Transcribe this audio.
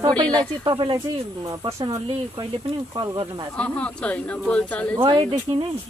तपाईँलाई चाहिँ पर्सनल्ली कहिले पनि कल गर्नु भएको छैन? छैन, बोलचालै। गएदेखि नै।